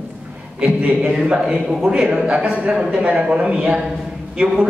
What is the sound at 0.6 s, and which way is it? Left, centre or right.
A man's voice, right.